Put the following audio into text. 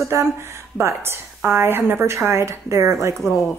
With them, but I have never tried their like little